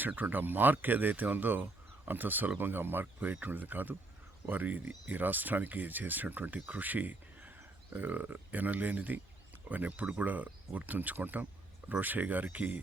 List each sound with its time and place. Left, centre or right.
0.2 s speech: right